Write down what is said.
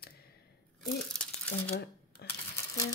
Et on va faire